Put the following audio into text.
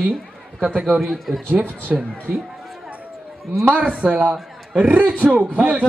W kategorii dziewczynki Marcela Ryciuk. Wielkie